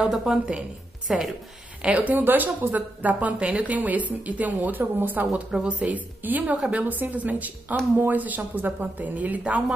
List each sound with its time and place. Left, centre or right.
0.1 s a woman's voice: centre
2.0 s speech: right
5.3 s speech: centre